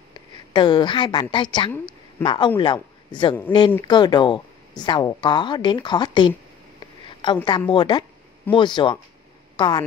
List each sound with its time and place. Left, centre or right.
0.1 s a woman's voice: centre
1.7 s a sound: centre
2.2 s speech: centre
7.3 s a woman's voice: centre